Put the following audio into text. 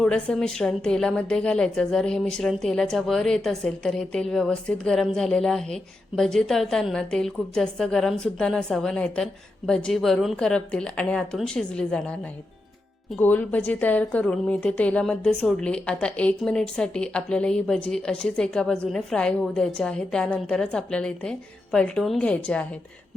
थोडंसं मिश्रण तेलामध्ये घालायचं. जर हे मिश्रण तेलाच्या वर येत असेल तर हे तेल व्यवस्थित गरम झालेलं आहे. भजी तळताना तेल खूप जास्त गरमसुद्धा नसावं, नाहीतर भजी वरून करपतील आणि आतून शिजली जाणार नाहीत. गोल भजी तयार करून मी इथे तेलामध्ये सोडली. आता 1 मिनिटसाठी आपल्याला ही भजी अशीच एका बाजूने फ्राय होऊ द्यायची आहे. त्यानंतरच आपल्याला इथे पलटवून घ्यायचे आहेत.